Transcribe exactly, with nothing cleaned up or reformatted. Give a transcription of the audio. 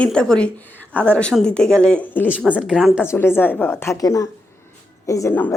চিন্তা করি আদা রসুন দিতে গেলে ইলিশ মাছের ঘ্রাণটা চলে যায় বা থাকে না, এই জন্য আমরা।